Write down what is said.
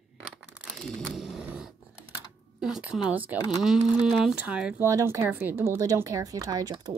Oh, come on, let's go. I'm tired. Well, I don't care if you. Well, they don't care if you're tired. You have to.